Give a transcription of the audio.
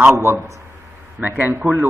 نعوض مكان كل.